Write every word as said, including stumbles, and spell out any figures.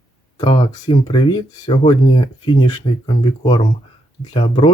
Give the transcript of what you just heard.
Так, всім привіт! Сьогодні фінішний комбікорм для бройлерів.